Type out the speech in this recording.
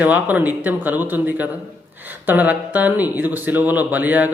క్షమాపణ నిత్యం కలుగుతుంది కదా. తన రక్తాన్ని ఇదిగో సిలువలో బలియాగం.